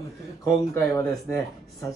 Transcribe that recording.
今回はですね、久